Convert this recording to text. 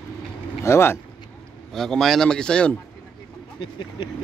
Ewan. Baka kumain na mag-isa yun.